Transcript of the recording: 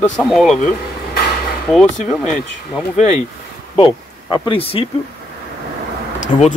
Dessa mola, viu? Possivelmente. Vamos ver aí. Bom, a princípio eu vou